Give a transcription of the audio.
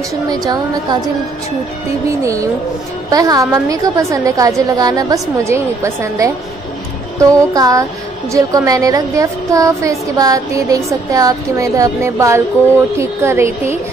में जाऊँ मैं काजल छूटती भी नहीं हूँ, पर हाँ मम्मी को पसंद है काजल लगाना, बस मुझे ही नहीं पसंद है। तो काजल को मैंने रख दिया था। फिर इसके बाद ये देख सकते हैं आप कि मैं इधर अपने बाल को ठीक कर रही थी।